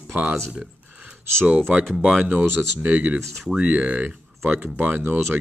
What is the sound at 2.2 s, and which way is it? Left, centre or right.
Speech, right.